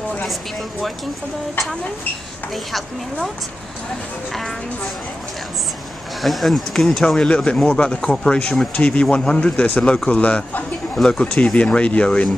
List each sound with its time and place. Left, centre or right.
0.3 s speech: centre
2.5 s speech: centre
4.3 s speech: centre
6.2 s a man's voice: centre